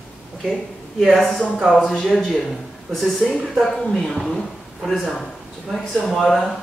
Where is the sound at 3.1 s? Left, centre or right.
Centre.